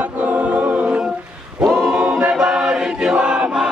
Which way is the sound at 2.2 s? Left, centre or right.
Centre.